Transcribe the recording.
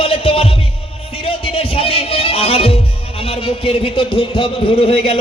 বলে তোমার আমি চিরদিনের সাথী। আহা গো, আমার বুকের ভিতর ধূপ ধপ ধুর হয়ে গেল।